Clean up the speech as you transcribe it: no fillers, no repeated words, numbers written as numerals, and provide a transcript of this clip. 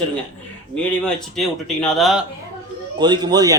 மீடியமாக வச்சுட்டு விட்டுட்டிங்கன்னா தான் கொதிக்கும் போது.